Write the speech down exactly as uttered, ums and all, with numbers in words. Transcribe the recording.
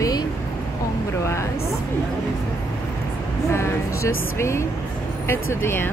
Hongroise. Euh, je suis étudiante.